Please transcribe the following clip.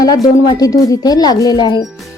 मला 2 वाटी दूध इथे लागलेले आहे.